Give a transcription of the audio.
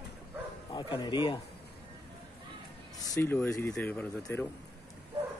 Bacanería. Sí lo es, Tetero.